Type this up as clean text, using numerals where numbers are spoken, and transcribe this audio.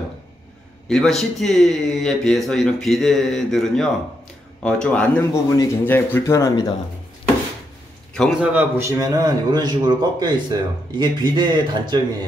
일반 시트에 비해서 이런 비데들은요, 좀 앉는 부분이 굉장히 불편합니다. 경사가 보시면은 이런 식으로 꺾여 있어요. 이게 비데의 단점이에요.